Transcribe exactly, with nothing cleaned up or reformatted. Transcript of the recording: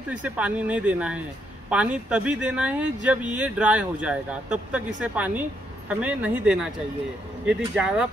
तो इसे पानी नहीं देना है। पानी तभी देना है जब ये ड्राई हो जाएगा, तब तक इसे पानी हमें नहीं देना चाहिए। यदि ज़्यादा।